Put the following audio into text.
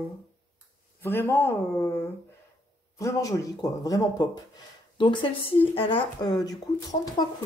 Vraiment, vraiment jolie, quoi. Vraiment pop. Donc celle-ci, elle a du coup 33 couleurs.